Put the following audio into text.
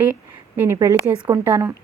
నేను పెళ్లి చేసుకుంటాను.